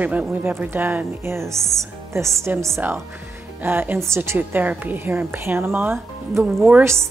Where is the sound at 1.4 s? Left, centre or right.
Right.